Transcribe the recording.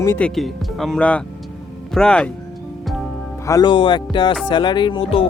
থেকে আমরা প্রায় ভালো একটা স্যালারির মতো।